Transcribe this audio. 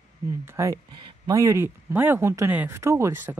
うん、はい。前はほんとね、不登校でした。